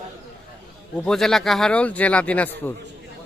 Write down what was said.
উপজেলা কাহারোল, জেলা দিনাজপুর।